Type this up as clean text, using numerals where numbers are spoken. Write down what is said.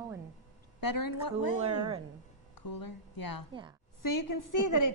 And better in what way? cooler And cooler, yeah. Yeah. So you can see that it